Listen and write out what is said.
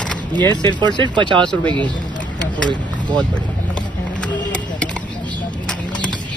ये सिर्फ और सिर्फ 50 रुपये की, बहुत बढ़िया।